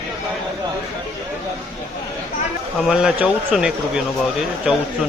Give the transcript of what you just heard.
આ માલના 1401 રૂપિયાનો ભાવ છે, 1400.